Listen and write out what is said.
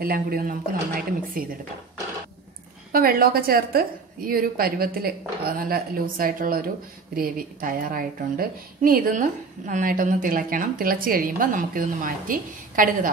എല്ലാം കൂടി ഒന്ന് നമുക്ക് നന്നായിട്ട് മിക്സ് ചെയ്തെടുക്കാം. അപ്പോൾ വെള്ളമൊക്കെ ചേർത്ത് ഈ ഒരു പരുവത്തിൽ നല്ല ലൂസായിട്ടുള്ളൊരു ഗ്രേവി തയ്യാറായിട്ടുണ്ട്. ഇനി ഇതൊന്ന് നന്നായിട്ടൊന്ന് തിളയ്ക്കണം. തിളച്ച് കഴിയുമ്പോൾ നമുക്കിതൊന്ന് മാറ്റി കടുക്.